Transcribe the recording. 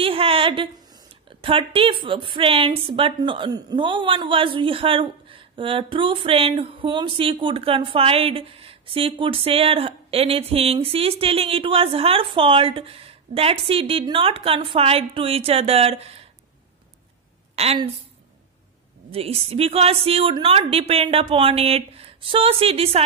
Had 30 friends, but no one was her true friend whom she could confide, she could share anything. She is telling it was her fault that she did not confide to each other, and because she would not depend upon it. So she decided.